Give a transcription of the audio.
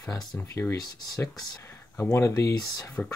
Fast and Furious 6. I wanted these for